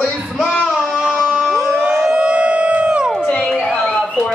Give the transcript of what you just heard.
Small. For.